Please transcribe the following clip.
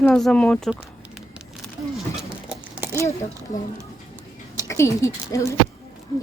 На замочок. І отак купляємо.